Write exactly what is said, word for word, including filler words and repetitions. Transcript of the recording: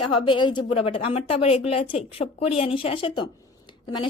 হবে ওই যে বুড়া বাটা। আমার তো আবার এগুলো আছে সব কোরিয়ান এসে আসে তো, মানে।